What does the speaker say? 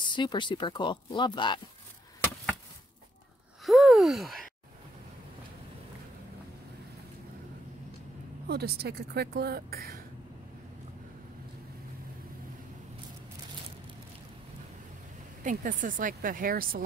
Super, super cool. Love that. Whew. We'll just take a quick look. I think this is like the hair salon.